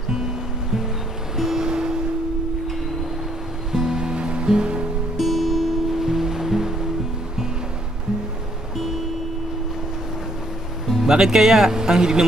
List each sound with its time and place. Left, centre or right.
1.3 s music: centre
1.7 s a sound: centre
3.7 s music: centre
5.1 s music: centre
6.0 s music: centre
11.1 s speech: centre